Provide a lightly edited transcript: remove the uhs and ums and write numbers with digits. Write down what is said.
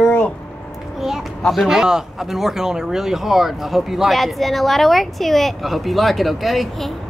Girl. Yeah. I've been working on it really hard. I hope you like it. Dad's done a lot of work to it. I hope you like it, okay? Okay.